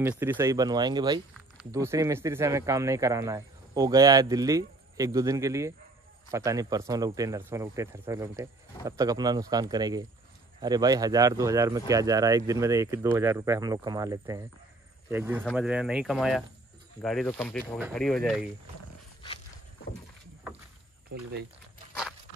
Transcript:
मिस्त्री से ही बनवाएंगे भाई, दूसरी मिस्त्री से हमें काम नहीं कराना है। वो गया है दिल्ली 1-2 दिन के लिए, पता नहीं परसों लौटे, नरसों लौटे, थरसों लौटे, तब तक अपना नुकसान करेंगे। अरे भाई 1000-2000 में क्या जा रहा है, एक दिन में तो 1-2 हज़ार रुपये हम लोग कमा लेते हैं। एक दिन समझ रहे हैं नहीं कमाया, गाड़ी तो कंप्लीट होकर खड़ी हो जाएगी। खुल गई।